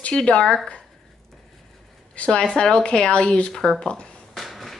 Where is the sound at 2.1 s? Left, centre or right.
Left.